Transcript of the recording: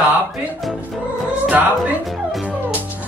Stop it. Stop it.